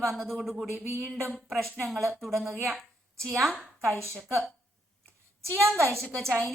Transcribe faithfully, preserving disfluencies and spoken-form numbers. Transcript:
വന്നതോടുകൂടി വീണ്ടും പ്രശ്നങ്ങൾ തുടങ്ങുകയാണ്. Chiang കൈഷക്ക് Chiang കൈഷക്ക് China.